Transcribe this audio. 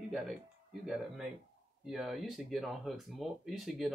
You gotta make, yo, you should get on hooks more. You should get.